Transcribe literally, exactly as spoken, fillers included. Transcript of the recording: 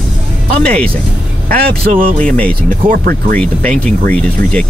Amazing. Absolutely amazing. The corporate greed, the banking greed is ridiculous.